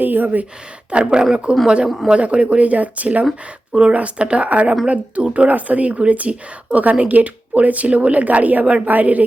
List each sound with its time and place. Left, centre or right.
0.0 s speech: right
0.9 s a woman's voice: right
3.7 s a woman's voice: right